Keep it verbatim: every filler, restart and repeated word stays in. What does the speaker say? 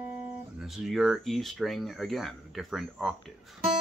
And this is your E string again, different octave.